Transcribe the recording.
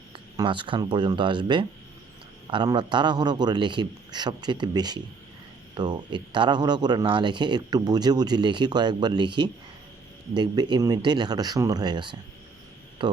মাঝখান পর্যন্ত আসবে। আর আমরা তাড়াহুড়ো করে লিখি সবচেয়ে বেশি। তো এই তাড়াহুড়ো করে না লিখে একটু বুঝে বুঝে লিখি, কয়েকবার লিখি, দেখবে এমনিতেই লেখাটা সুন্দর হয়ে গেছে। তো।